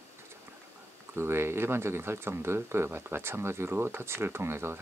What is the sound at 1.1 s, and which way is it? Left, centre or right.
Speech, right.